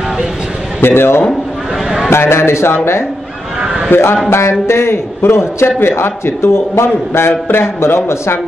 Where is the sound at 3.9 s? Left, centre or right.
Left.